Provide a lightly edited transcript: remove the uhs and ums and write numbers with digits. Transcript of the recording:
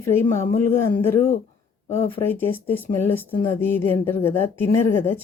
Fry మామూలుగా అందరూ fry చేస్తే స్మెల్ వస్తుంది అది ఇది అంటారు కదా, తినరు కదా.